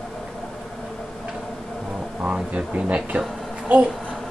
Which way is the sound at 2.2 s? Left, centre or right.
Right.